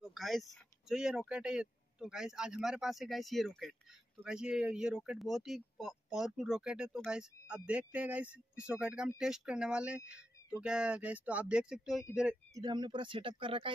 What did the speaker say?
तो गाइस जो ये रॉकेट है, तो गाइस आज हमारे पास है गाइस ये रॉकेट। तो गाइस ये रॉकेट बहुत ही पावरफुल रॉकेट है। तो गाइस अब देखते हैं गाइस इस रॉकेट का हम टेस्ट करने वाले हैं। तो क्या गाइस, तो आप देख सकते हो इधर हमने पूरा सेटअप कर रखा है।